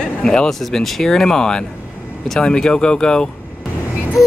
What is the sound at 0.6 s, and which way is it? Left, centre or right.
Speech, centre.